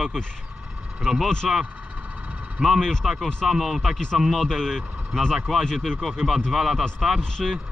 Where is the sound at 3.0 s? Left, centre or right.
Centre.